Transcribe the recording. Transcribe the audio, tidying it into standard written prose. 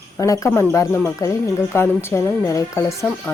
வணக்கம் அன்பார்ந்த மக்களே, நீங்கள் காணும் சேனல் நிறைகலசம்.